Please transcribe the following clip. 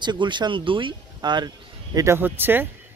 হচ্ছে গুলশান 2, আর এটা হচ্ছে